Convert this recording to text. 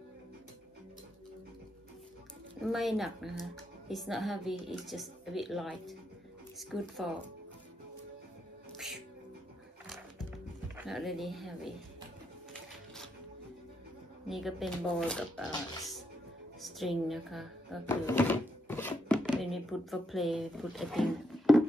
ไม่หนักนะคะ It's not heavy, it's just a bit light. It's good for not really heavy. นี่ก็เป็นบอลกับ string นะคะ ก็คือ when we put for play, we put, I think.